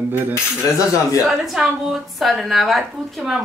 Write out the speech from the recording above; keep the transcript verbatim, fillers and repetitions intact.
بره. رضا جان بیا. سال چند بود؟ سال نود بود که من.